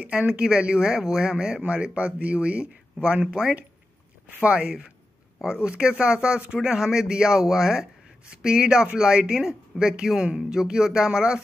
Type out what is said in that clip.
N की value है वो है हमें हमारे पास दी हुई 1.5। और उसके साथ साथ स्टूडेंट हमें दिया हुआ है speed of light in vacuum, जो कि होता है हमारा।